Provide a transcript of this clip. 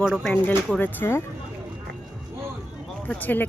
বড় প্যান্ডেল করেছে। তো ছেলে।